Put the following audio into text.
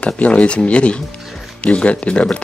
Tapi Lloyd sendiri juga tidak.